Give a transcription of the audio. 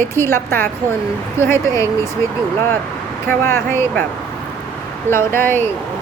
ที่ลับตาคนเพื่อให้ตัวเองมีชีวิตอยู่รอด แค่ว่าให้แบบ เราได้